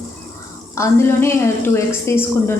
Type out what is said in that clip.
అందులోనే 2 ఎగ్స్ తీసుకుంటున్నాను.